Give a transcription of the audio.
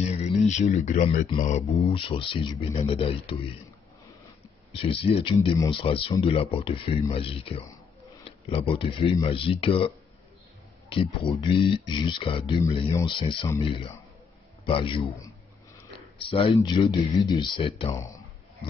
Bienvenue chez le grand maître marabout sorcier du Bénin Dada Itoé. Ceci est une démonstration de la portefeuille magique. La portefeuille magique qui produit jusqu'à 2 500 000 par jour. Ça a une durée de vie de 7 ans.